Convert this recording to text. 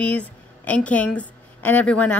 And kings and everyone else.